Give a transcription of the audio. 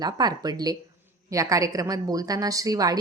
पार पडले. या कार्यक्रमात बोलताना श्री वाडी.